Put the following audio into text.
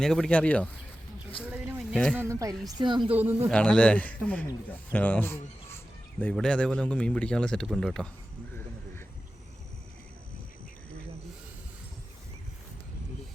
മീനൊക്കെ പിടിക്കാൻ അറിയോ? ഇതിന് മുന്നേ ഒന്നും പരീക്ഷിച്ചതാന്ന് തോന്നുന്നു. ആണല്ലേ? ആ. ദേ ഇവിടെ അതേപോലെ നമുക്ക് മീൻ പിടിക്കാനുള്ള സെറ്റപ്പ് ഉണ്ട് കേട്ടോ.